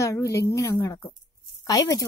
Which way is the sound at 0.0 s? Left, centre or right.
Left.